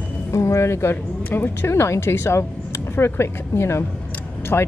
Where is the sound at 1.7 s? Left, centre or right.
Left.